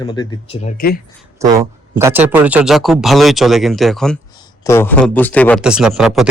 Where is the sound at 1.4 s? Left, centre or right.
Centre.